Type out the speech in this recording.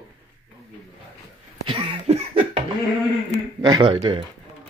Not like that.